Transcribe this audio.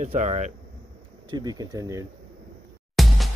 It's alright. To be continued.